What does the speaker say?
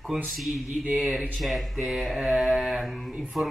Consigli, idee, ricette, informazioni.